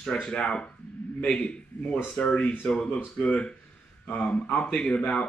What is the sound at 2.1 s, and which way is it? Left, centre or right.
Speech, left.